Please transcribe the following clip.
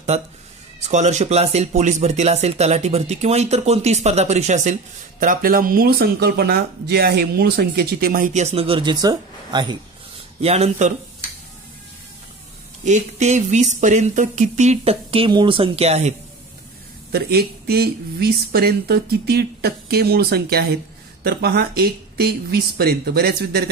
स्कॉलरशिपला असेल, पोलीस भरतीला असेल, तलाठी भरती किंवा इतर कोणतीही स्पर्धा परीक्षा असेल तर आपल्याला मूळ संकल्पना जी आहे मूळ संख्येची ते माहिती असणं गरजेचं आहे. यानंतर 1 ते 20 पर्यंत किती टक्के मूळ संख्या आहेत? तर 1 ते 20 पर्यंत किती टक्के मूळ संख्या आहेत? तर पहा 1 ते 20 पर्यंत बऱ्याच विद्यार्थ्यांना.